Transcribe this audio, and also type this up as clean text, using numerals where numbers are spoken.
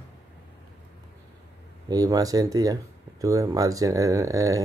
5 cm ya. Itu margin.